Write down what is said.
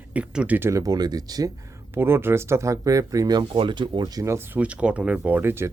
একটু ডিটেলে বলে দিচ্ছি। পুরো ড্রেসটা থাকবে premium quality original switch কটনের বডি, যেটা।